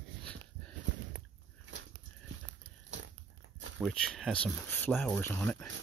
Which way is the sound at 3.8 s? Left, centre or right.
Centre.